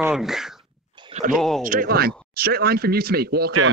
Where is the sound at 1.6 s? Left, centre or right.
Right.